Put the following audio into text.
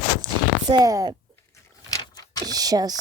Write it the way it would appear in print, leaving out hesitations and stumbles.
Це щас.